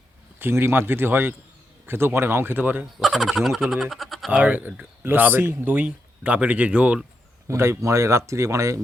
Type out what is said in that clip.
চিংড়ি মাছ যদি হয় খেতেও পারে, নাও খেতে পারে, ওর সঙ্গে ঝিঙেও চলবে। আর লস্যি, দই, ডাবের যে ঝোল, ওটাই মানে রাত্রিরে মানে।